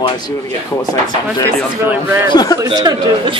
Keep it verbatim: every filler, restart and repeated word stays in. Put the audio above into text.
You're gonna get caught saying something dirty My face is really on film. red. Please don't do this.